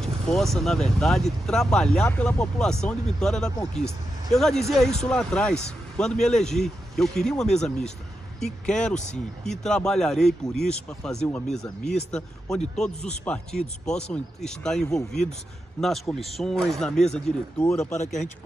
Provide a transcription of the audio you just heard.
Possa, na verdade, trabalhar pela população de Vitória da Conquista. Eu já dizia isso lá atrás, quando me elegi, que eu queria uma mesa mista. E quero sim, e trabalharei por isso, para fazer uma mesa mista, onde todos os partidos possam estar envolvidos nas comissões, na mesa diretora, para que a gente